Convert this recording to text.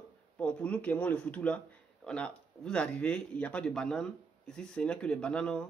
Bon, pour nous qui aimons le foutou là, vous arrivez, il n'y a pas de banane. Ici, ce n'est que les bananes.